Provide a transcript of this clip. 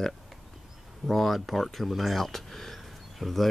That rod part coming out of there.